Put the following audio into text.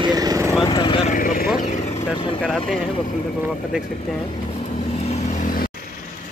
ये मस्त अंदर हम लोग को दर्शन कराते हैं बसंत बाबा का, देख सकते हैं।